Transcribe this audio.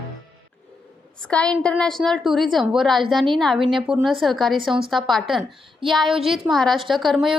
Sky international tourism व राजधानी नाविन्यपूर्ण सहकारी संस्था पाटण या आयोजित महाराष्ट्र कर्मयोगी.